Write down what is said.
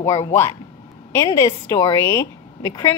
War I. In this story, the